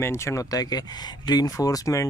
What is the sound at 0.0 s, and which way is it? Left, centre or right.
Speech, centre.